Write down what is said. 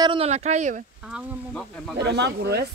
Uno en la calle, ve. Ajá, no, es más grueso. Pero más grueso.